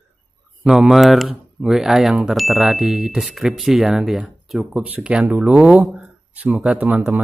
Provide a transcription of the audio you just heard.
nomor WA yang tertera di deskripsi ya nanti ya. Cukup sekian dulu. Semoga teman-teman.